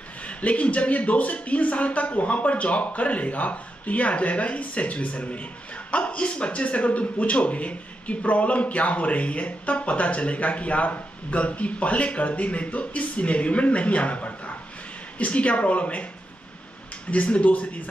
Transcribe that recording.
लेकिन जब ये 2 से 3 साल तक वहां पर जॉब कर लेगा तो ये आ जाएगा इस सिचुएशन में। अब इस बच्चे से अगर तुम पूछोगे कि प्रॉब्लम क्या हो रही है, तब पता चलेगा कि यार गलती पहले कर दी, नहीं तो इस सिनेरियो में नहीं आना पड़ता। इसकी क्या प्रॉब्लम है, जिसने 2 से 3 साल।